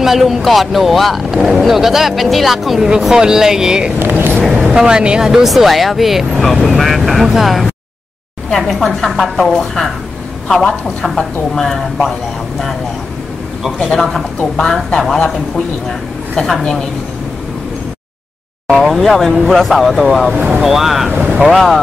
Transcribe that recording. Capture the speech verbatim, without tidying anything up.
มารุมกอดหนูอ่ะ หนูก็จะแบบเป็นที่รักของทุกๆคนอะไรอย่างงี้ ประมาณนี้ค่ะ ดูสวยอ่ะพี่ ขอบคุณมากค่ะ ค่ะ อยากเป็นคนทำประตูค่ะ เพราะว่าถูกทำประตูมาบ่อยแล้วนานแล้ว อยากจะลองทำประตูบ้าง แต่ว่าเราเป็นผู้หญิงอะจะทำยังไงดี ผมอยากเป็นผู้รักษาประตูครับ เพราะว่า เพราะว่า